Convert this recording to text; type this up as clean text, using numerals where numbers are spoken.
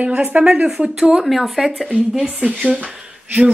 Il me reste pas mal de photos, mais en fait l'idée c'est que je